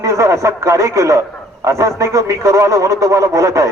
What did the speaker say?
जर असं कार्य केलं, असंच नाही की मी करू आलो म्हणून तुम्हाला बोलत आहे.